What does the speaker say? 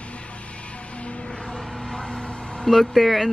Look there in